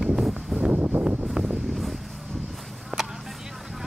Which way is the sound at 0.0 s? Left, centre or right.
Centre.